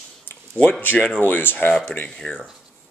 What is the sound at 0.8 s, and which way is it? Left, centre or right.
Speech, left.